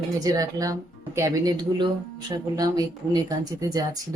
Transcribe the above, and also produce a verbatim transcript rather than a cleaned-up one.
ভেজে রাখলাম, ক্যাবিনেটগুলো পরিষ্কার করলাম, এই কোণে কাঞ্চিতে যা ছিল।